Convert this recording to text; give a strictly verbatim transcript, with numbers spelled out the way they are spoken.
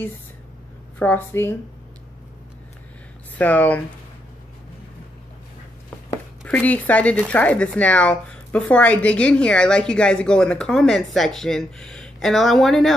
Frosting. So, pretty excited to try this now. Before I dig in here, I'd like you guys to go in the comments section, and all I want to know.